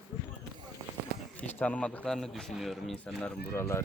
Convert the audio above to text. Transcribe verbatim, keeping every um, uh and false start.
Hiç tanımadıklarını düşünüyorum insanların buraları.